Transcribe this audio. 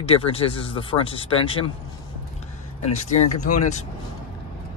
Difference is the front suspension and the steering components.